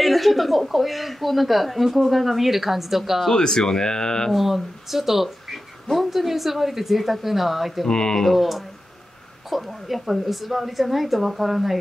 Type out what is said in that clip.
ちょっとこういう、こうなんか向こう側が見える感じとか。そうですよね。もうちょっと本当に薄羽織って贅沢なアイテムだけど、このやっぱ薄羽織じゃないとわからない。